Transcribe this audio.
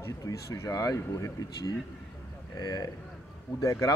Dito isso já, e vou repetir, o degrau.